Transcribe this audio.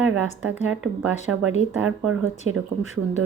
রাস্তাঘাট, বাসাবাড়ি, তারপর হচ্ছে এরকম সুন্দর।